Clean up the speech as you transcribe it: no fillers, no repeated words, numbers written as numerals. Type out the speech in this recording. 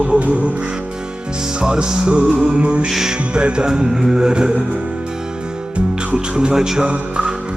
Olur sarsılmış bedenlere tutunacak.